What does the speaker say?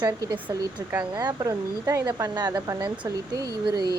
கிட்ட சொல்லிட்டு இருக்காங்க. அப்புறம் நீ தான் இதை பண்ண அதை பண்ணன்னு சொல்லிட்டு இவர்.